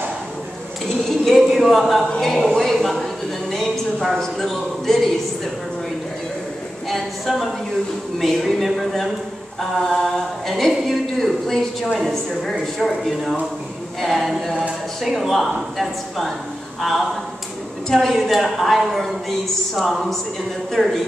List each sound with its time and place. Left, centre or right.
1.0 s a man's voice: centre
2.1 s speech: centre
6.9 s a woman's voice: centre
20.8 s speech: centre